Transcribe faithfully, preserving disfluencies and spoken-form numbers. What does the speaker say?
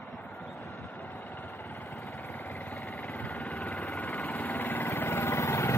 (no speech)